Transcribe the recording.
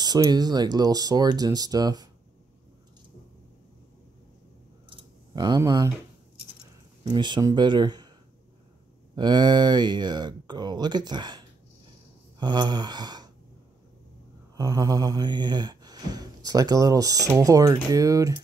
Sweet, these are like little swords and stuff. Come on. Give me some better. There you go. Look at that. Ah. Oh, yeah. It's like a little sword, dude.